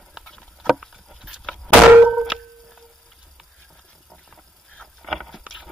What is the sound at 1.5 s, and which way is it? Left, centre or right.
Thunk, centre.